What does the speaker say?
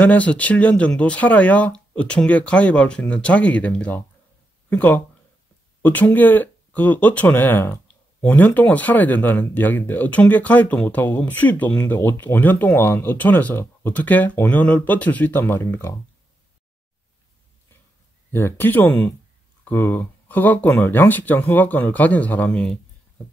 5년에서 7년 정도 살아야 어촌계 가입할 수 있는 자격이 됩니다. 그러니까 어촌계 그 어촌에 5년 동안 살아야 된다는 이야기인데 어촌계 가입도 못하고 그럼 수입도 없는데 5년 동안 어촌에서 어떻게 5년을 버틸 수 있단 말입니까? 예, 기존 그 허가권을, 양식장 허가권을 가진 사람이